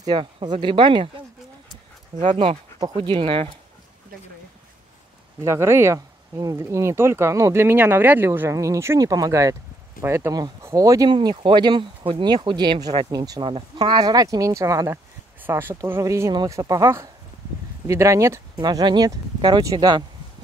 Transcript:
За грибами. Заодно похудильная. Для Грея. Для Грея. И не только. Ну, для меня навряд ли уже. Мне ничего не помогает. Поэтому ходим, не ходим, не худеем, жрать меньше надо. А, жрать меньше надо. Саша тоже в резиновых сапогах. Бедра нет, ножа нет. Короче, да.